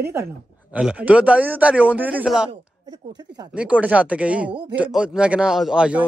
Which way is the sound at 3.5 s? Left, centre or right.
Centre.